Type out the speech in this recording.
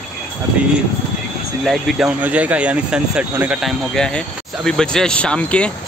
अभी लाइट भी डाउन हो जाएगा, यानी सनसेट होने का टाइम हो गया है। अभी बज रहे हैं शाम के।